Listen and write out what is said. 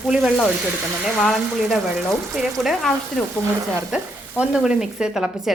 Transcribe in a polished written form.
പുളിവെള്ളം ഒഴിച്ചു കൊടുക്കുന്നുണ്ട്. വാളൻപുളിയുടെ വെള്ളവും പിന്നെ കൂടെ ആവശ്യത്തിന് ഉപ്പും കൂടി ചേർത്ത് ഒന്നും കൂടി മിക്സ് ചെയ്ത് തിളപ്പിച്ച്.